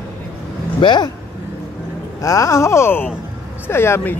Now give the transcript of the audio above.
¿Ve? ¡Ajo! Sí, allá mi.